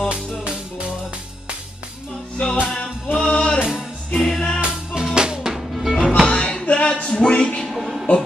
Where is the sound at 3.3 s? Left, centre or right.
Left.